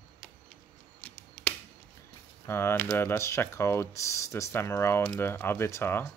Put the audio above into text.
And let's check out this time around Avitar.